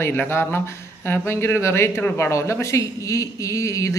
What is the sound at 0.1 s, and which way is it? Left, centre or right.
A man's voice, left.